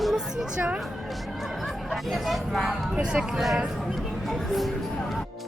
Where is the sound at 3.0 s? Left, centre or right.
Centre.